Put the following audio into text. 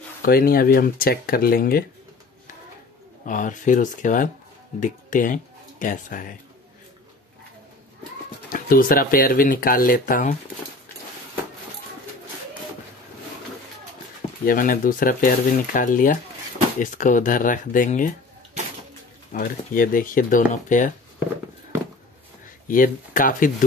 कोई नहीं, अभी हम चेक कर लेंगे और फिर उसके बाद देखते हैं कैसा है। दूसरा पेयर भी निकाल लेता हूँ। ये मैंने दूसरा पेयर भी निकाल लिया, इसको उधर रख देंगे। और ये देखिए दोनों पेयर, ये काफ़ी।